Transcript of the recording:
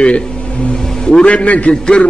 Urip ning geger.